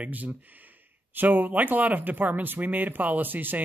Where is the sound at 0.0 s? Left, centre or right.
Right.